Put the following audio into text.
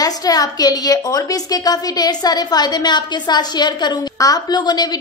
Best है आपके लिए। और भी इसके काफी ढेर सारे फायदे मैं आपके साथ शेयर करूंगी। आप लोगों ने।